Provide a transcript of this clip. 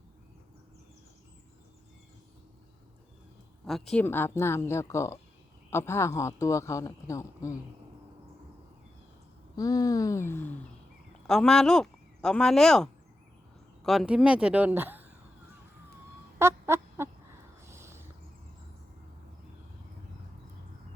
เอาครีมอาบน้ำแล้วก็เอาผ้าห่อตัวเขานะพี่น้อง ออกมาลูก ออกมาเร็ว ก่อนที่แม่จะโดนด่า